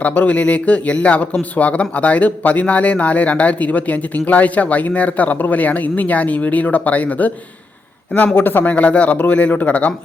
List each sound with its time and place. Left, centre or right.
0.0 s speech: left
8.4 s speech: left
8.7 s speech: left